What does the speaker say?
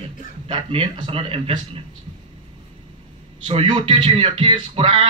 That means it's another investment. So you teaching your kids Quran.